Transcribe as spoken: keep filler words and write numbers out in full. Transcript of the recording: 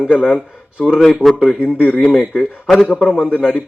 தங்கலான், சூரரை போற்று ஹிந்தி ரீமேக்கு, அதுக்கப்புறம் வந்து நடிப்பு.